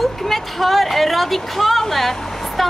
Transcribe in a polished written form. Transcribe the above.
OkMet har radikale.